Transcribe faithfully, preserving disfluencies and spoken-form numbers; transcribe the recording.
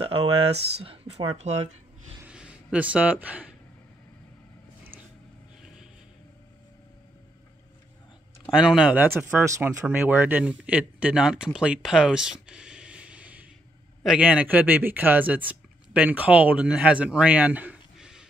The O S before I plug this up. I don't know. That's a first one for me where it didn't, it did not complete post. Again, it could be because it's been cold and it hasn't ran.